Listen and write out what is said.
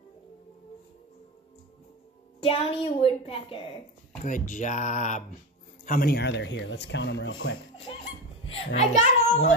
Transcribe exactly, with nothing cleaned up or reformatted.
Downy woodpecker. Good job. How many are there here? Let's count them real quick. I got all